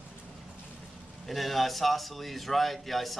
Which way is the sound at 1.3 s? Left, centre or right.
Centre.